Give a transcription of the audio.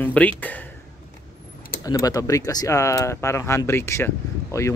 Brake. Ano ba to? Brake, parang handbrake siya. O yung